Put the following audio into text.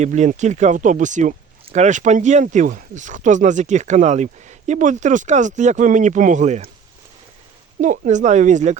Блін, кілька автобусів кореспондентів, хто з нас яких каналів, і будете розказувати, як ви мені помогли. Ну, не знаю, він злякався.